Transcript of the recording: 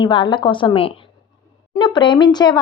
వాళ్ళ కోసమే. నిన్ను ప్రేమించే.